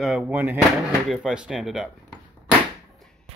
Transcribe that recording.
one hand. Maybe if I stand it up.